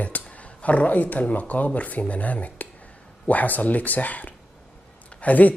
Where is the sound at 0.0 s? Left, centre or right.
Left.